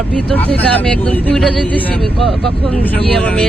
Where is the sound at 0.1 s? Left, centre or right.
Centre.